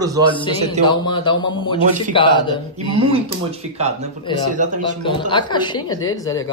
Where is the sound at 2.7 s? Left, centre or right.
Centre.